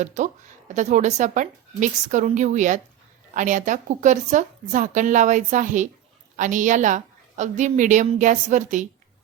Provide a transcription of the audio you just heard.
करतो. आता थोडंसं आपण मिक्स करून घेऊयात आणि आता कुकरचं झाकण लावायचं आहे आणि याला अगदी मीडियम गॅसवरती.